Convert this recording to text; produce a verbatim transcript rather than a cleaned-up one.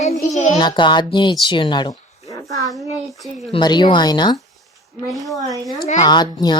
నాకు ఆజ్ఞ ఇచ్చి ఉన్నాడు. నాకు ఆజ్ఞ ఇచ్చి మరియు ఆయన మరియు ఆయన ఆజ్ఞ.